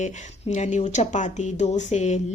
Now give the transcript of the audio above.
ನೀವು ಚಪಾತಿ, ದೋಸೆ.